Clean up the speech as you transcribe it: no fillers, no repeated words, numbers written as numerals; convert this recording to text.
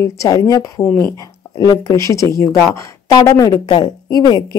ചരിഞ്ഞ ഭൂമി കൃഷി ചെയ്യുക, തടമെടുക്കൽ ഇവയൊക്കെ.